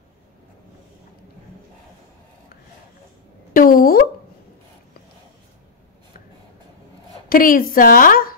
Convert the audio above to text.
2 3 za.